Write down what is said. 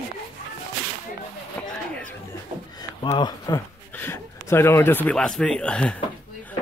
Wow. So I don't know if this will be last video.